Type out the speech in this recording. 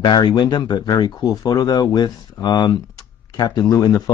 Barry Windham, but very cool photo though with Captain Lou in the photo.